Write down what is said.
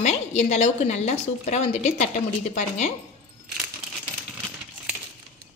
எந்த அளவுக்கு நல்லா சூப்பராக வந்துட்டு தட்ட முடியுது பாருங்கள்.